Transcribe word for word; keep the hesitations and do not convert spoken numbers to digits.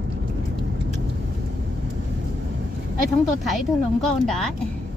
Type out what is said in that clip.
Ai thông tôi thấy tôi lòng con đã.